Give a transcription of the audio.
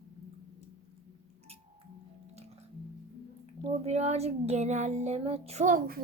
Bu birazcık genelleme çok.